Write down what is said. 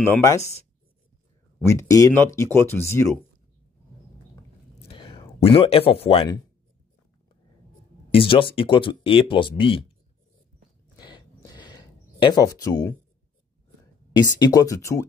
Numbers with a not equal to 0. We know f of 1 is just equal to a plus b. F of 2 is equal to 2.